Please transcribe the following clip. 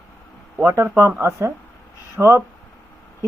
Water pump আছে, সব।